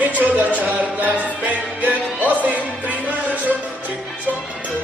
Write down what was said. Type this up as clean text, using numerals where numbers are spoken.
Micsoda csárdász penget az én primásom, csip-csap.